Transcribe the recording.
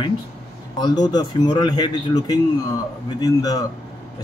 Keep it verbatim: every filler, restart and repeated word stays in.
Although the femoral head is looking uh, within the